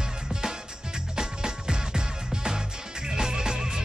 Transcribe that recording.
(no speech)